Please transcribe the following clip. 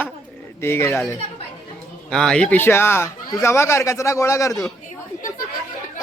ठीक आहे, चालेल. हा, ही पिशवी, हा तू जमा कर, कचरा गोळा कर तू.